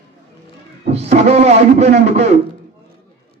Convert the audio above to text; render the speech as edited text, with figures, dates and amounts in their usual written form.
సగంలో ఆగిపోయినందుకు.